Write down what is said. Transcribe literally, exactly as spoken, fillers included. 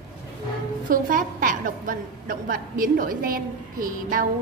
Phương pháp tạo động vật động vật biến đổi gen thì bao.